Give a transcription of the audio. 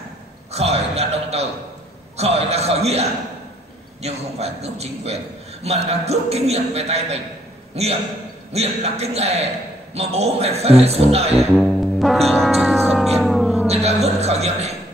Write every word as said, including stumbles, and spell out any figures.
Khởi là động từ, khởi là khởi nghĩa, nhưng không phải cướp chính quyền mà là cướp cái nghiệp về tay mình. Nghiệp, nghiệp là cái nghề mà bố mày phê suốt đời này, nửa chữ không biết, người ta vứt khởi nghiệp đi.